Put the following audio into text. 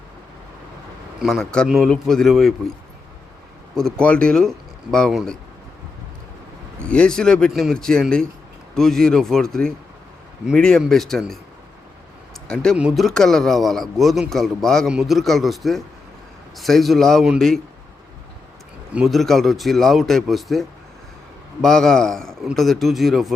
మన కర్నూలు పొదిలి వైపు కొద్ది క్వాలిటీలు బాగుంటాయి. ఏసీలో పెట్టిన మిర్చి అండి 2043 మీడియం బెస్ట్ అండి. అంటే ముదురు కలర్ రావాలా, గోధుమ కలర్ బాగా ముదురు కలర్ వస్తే సైజు లావు ఉండి ముదురు కలర్ వచ్చి లావు టైప్ వస్తే బాగా ఉంటుంది. 204.